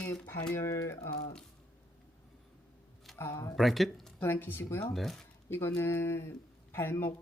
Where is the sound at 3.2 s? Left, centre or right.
Left.